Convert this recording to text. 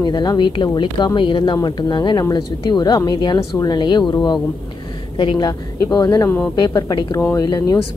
இதெல்லாம் வீட்டில் ஒலிக்காமல் இருந்தால் மட்டும்தாங்க நம்மளை சுற்றி ஒரு அமைதியான சூழ்நிலையே உருவாகும். சரிங்களா? இப்போ வந்து நம்ம பேப்பர் படிக்கிறோம், இல்லை நியூஸ்.